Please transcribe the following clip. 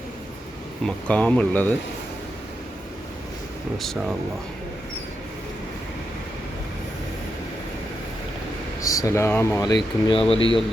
മക്കാമുള്ളത്. മാഷാ അല്ലാഹ്. അസ്സലാമു അലൈക്കും യാ വലിയ.